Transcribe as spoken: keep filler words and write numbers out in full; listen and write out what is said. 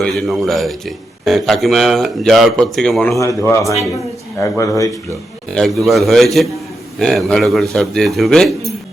হয়েছে, নোংরা হয়েছে। হ্যাঁ, কাকিমা যাওয়ার পর থেকে মনে হয় ধোয়া হয়নি। একবার হয়েছিল, এক দুবার হয়েছে। হ্যাঁ, ভালো করে সব দিয়ে ধুবে।